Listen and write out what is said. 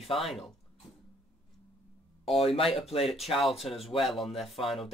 Final. Or he might have played at Charlton as well on their final